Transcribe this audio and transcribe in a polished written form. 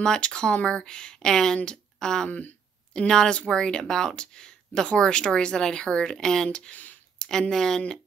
Much calmer and not as worried about the horror stories that I'd heard. And then